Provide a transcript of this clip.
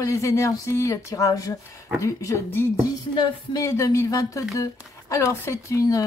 Les énergies, le tirage du jeudi 19 mai 2022. Alors, c'est une